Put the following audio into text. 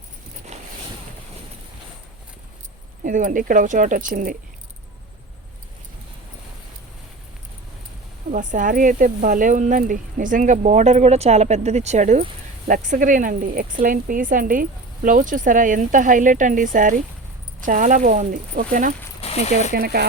ఇదిగోండి, ఇక్కడ ఒక చోట వచ్చింది. శారీ అయితే భలే ఉందండి నిజంగా. బార్డర్ కూడా చాలా పెద్దది ఇచ్చాడు. లక్స్ గ్రీన్ అండి, ఎక్సలెంట్ పీస్ అండి. బ్లౌజ్ చూసారా ఎంత హైలైట్ అండి. శారీ చాలా బాగుంది. ఓకేనా? మీకు ఎవరికైనా.